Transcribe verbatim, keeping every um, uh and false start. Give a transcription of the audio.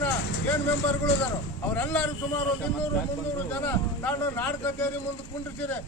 ಏನ್ ಮೆಂಬರ್ಗಳು ಇದಾರೋ ಅವರೆಲ್ಲರೂ ಸುಮಾರು ಒಂದು ಇನ್ನೂರು ಮುನ್ನೂರು ಜನ ನಾನು ನಾಡ್ ಕಚೇರಿ ಮುಂದೆ ಕುಂಡ್ರಿಸಿದ್ರೆ.